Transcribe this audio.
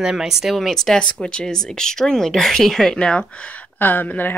And then my stablemate's desk, which is extremely dirty right now. And then I